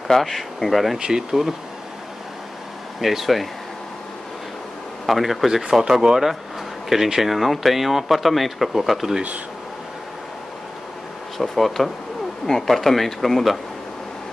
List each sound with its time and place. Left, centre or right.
0.1 s speech: centre
0.9 s speech: centre
3.0 s speech: centre
5.0 s speech: centre
11.3 s speech: centre